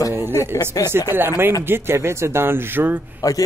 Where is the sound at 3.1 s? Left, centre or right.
Left.